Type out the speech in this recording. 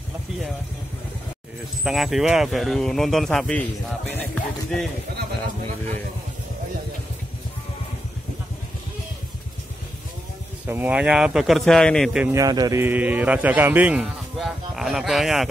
Lebih ya, Mas. Setengah dewa baru nonton sapi. Sapi ini gede-gede. Gede. Semuanya bekerja ini timnya dari Raja Kambing. Anak banyak.